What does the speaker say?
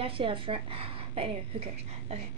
Actually have Shrek. But anyway, who cares? Okay.